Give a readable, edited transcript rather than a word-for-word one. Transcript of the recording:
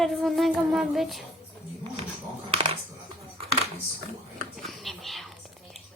Czerwonego ma być.